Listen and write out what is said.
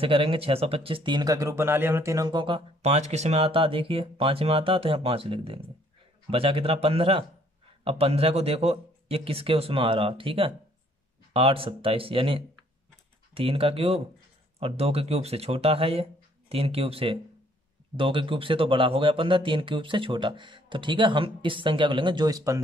करेंगे 625, 3 का ग्रुप बना लिया हमने 3 अंकों का। 5 किस में आता, देखिए 5 में आता तो यहाँ 5 लिख देंगे। बचा कितना 15। अब 15 को देखो ये किसके उसमें आ रहा, ठीक है 8 27, यानी 3 का क्यूब और 2 के क्यूब से छोटा है ये, 3 क्यूब से 2 के क्यूब से तो बड़ा हो गया 15, 3 क्यूब से छोटा। तो ठीक है हम इस संख्या को लेंगे जो इस 15।